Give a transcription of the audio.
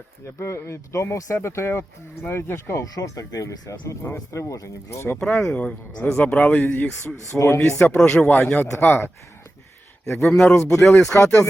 Якби вдома в себе, то я от навіть, я ж кажу, в шортах дивлюся, а тут вони стривожені бджоли. Все правильно, ви забрали їх з свого місця проживання. Да. Якби мене розбудили з хати,